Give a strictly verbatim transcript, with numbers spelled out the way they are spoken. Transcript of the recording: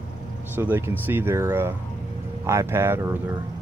so they can see their uh, iPad or their